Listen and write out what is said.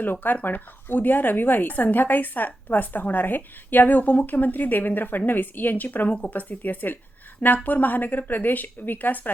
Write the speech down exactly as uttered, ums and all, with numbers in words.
लोकार्पण उद्या रविवारी संध्याकाळी सात वाजता होणार आहे. यावेळी उपमुख्यमंत्री देवेंद्र फडणवीस यांची प्रमुख उपस्थिती असेल. नागपूर महानगर प्रदेश विकास.